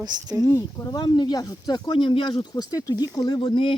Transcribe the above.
Хвости. Ні, коровам не в'яжуть. Це коням в'яжуть хвости тоді, коли вони.